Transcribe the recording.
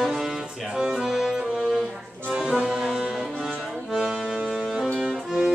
Yeah.